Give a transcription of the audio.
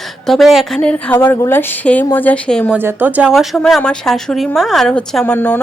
তবে এখানের খাবারগুলো সেই মজা, সেই মজা। তো যাওয়ার সময় আমার শাশুড়ি মা আর হচ্ছে আমার ননদ।